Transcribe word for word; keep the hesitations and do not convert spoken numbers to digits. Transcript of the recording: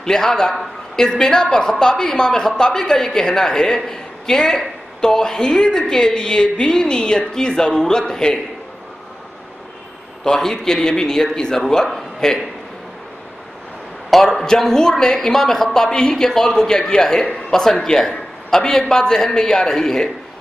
लिहाजा इस बिना पर ख़त्ताबी, इमाम ख़त्ताबी का ये कहना है कि तौहीद के लिए भी नीयत की ज़रूरत है, तौहीद के लिए भी नीयत की ज़रूरत है। और जमहूर ने इमाम ख़त्ताबी ही के कौल को क्या किया है, पसंद किया है। अभी एक बात जहन में ये आ रही है।